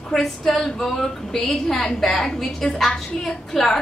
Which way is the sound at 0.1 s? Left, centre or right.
Centre.